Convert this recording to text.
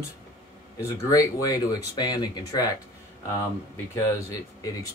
Is a great way to expand and contract because it